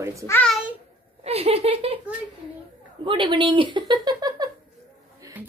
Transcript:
করেছি। Good evening.